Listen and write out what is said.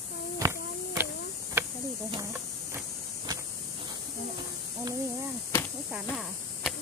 Cái đi của hả? Ăn nó đi ha. Nó sẵn hả?